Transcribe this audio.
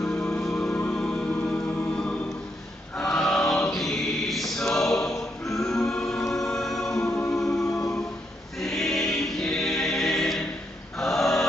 I'll be so blue thinking.